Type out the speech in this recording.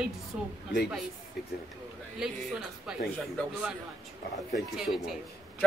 Lady So na Ladies, Spice. Exactly. Lady So na Spice. Thank you. Ndovanhu vacho. Thank you so much.